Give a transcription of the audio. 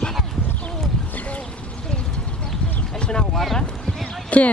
¿Es una guarra? ¿Quién?